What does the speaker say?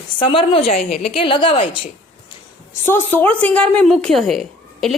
સમરનો જાય છે, એટલે કે લગાવાય છે. સો 16 સિંગાર મેં મુખ્ય હે, એટલે.